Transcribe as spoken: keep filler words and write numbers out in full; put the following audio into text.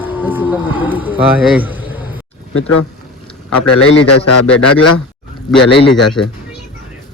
હા હે મિત્રો, આપણે લઈ લીધા છે આ બે ડાગલા, બે લઈ લીધા છે.